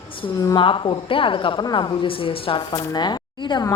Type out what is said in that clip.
Mop போட்டு அதுக்கப்புறம் நான் பூஜை செய்ய ஸ்டார்ட் பண்ணேன். வீடை.